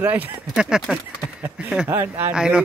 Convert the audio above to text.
Right? And I know.